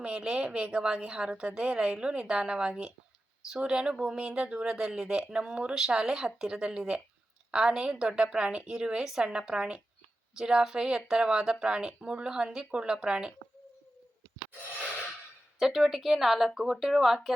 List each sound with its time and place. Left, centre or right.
0.0 s a woman's voice: centre
15.5 s a woman's voice: centre